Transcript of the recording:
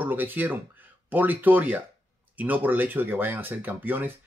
Lo que hicieron, por la historia y no por el hecho de que vayan a ser campeones.